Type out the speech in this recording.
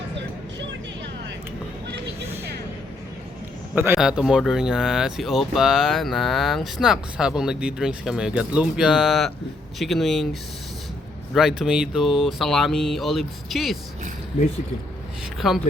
Sure they are. What do we do now? But at umorder nga si Opa ng snacks habang nagdi-drinks kami. Got lumpia, chicken wings, dried tomato, salami, olives, cheese. Mexican. Complete.